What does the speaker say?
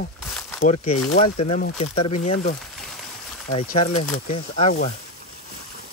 Porque igual tenemos que estar viniendo a echarles lo que es agua.